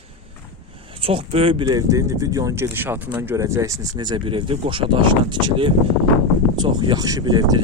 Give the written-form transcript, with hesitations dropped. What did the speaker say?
Çox böyük bir evdir. İndi videonun gedişatından görəcəksiniz necə bir evdir. Qoşa daşla tikilib. Çox yaxşı bir evdir.